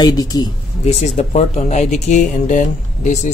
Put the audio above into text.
ID key. This is the port on ID key, and then this is